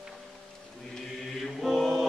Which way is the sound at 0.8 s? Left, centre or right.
Centre.